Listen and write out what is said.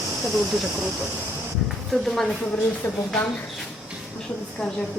Це було дуже круто. Тут до мене повернувся Богдан. А що ти скажеш, як?